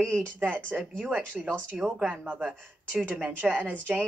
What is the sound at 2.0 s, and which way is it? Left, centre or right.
Speech, centre.